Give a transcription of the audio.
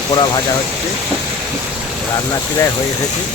পকোড়া ভাজা হচ্ছে, রান্না প্রায় হয়ে এসেছে।